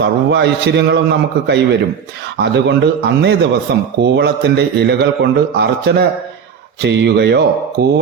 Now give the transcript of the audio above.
സർവ്വ ഐശ്വര്യങ്ങളും നമുക്ക് കൈവരും. അതുകൊണ്ട് അന്നേ ദിവസം കൂവളത്തിന്റെ ഇലകൾ കൊണ്ട് അർച്ചന ചെയ്യുകയോ.